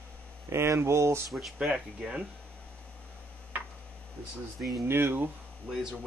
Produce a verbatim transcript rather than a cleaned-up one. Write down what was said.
And we'll switch back again. This is the new laser.